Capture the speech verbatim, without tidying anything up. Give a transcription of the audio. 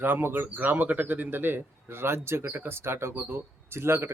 ಗ್ರಾಮಗಳು ಗ್ರಾಮ ಘಟಕದಿಂದಲೇ ರಾಜ್ಯ ಘಟಕ ಸ್ಟಾರ್ಟ್ ಆಗೋದು, ಜಿಲ್ಲಾ ಘಟಕ.